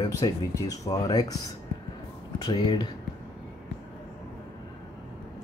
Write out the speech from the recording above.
Website, which is Forex Trade.